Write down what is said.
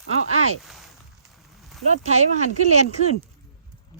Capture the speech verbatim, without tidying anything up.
เอาอ้าย รถไถมาหันขึ้นเลนขึ้น